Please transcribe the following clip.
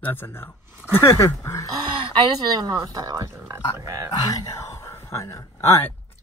That's a no. I just really want to start watching The Bachelorette. I know. I know. All right.